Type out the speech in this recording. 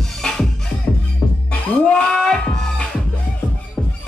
What?